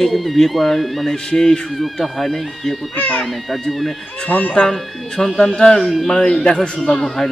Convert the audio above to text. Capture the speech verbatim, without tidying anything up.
কিন্তু বিয়ে করার মানে সেই সুযোগটা হয় নাই, বিয়ে করতে পারে নাই। তার জীবনে সন্তান সন্তানটার মানে দেখার সৌভাগ্য হয়।